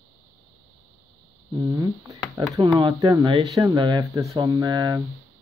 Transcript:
Jag tror nog att denna är kändare eftersom.